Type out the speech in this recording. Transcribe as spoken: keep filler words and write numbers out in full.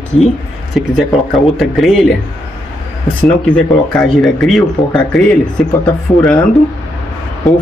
Aqui, se quiser colocar outra grelha, se não quiser colocar gira grill, colocar grelha, você pode estar furando ou